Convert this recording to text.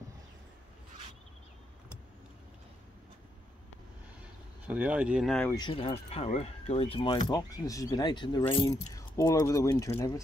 So the idea now, we should have power going to my box, and this has been out in the rain all over the winter and everything.